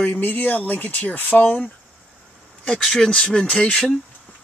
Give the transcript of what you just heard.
Media, link it to your phone, extra instrumentation.